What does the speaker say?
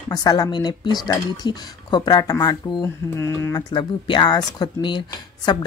मसाला मैंने पीस डाली थी, खोपरा, टमाटू, मतलब प्याज, कोथमीर सब।